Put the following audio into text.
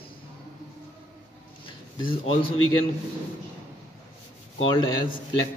This is also we can called as